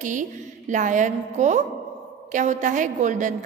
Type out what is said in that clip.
कि लायन को क्या होता है? गोल्डन।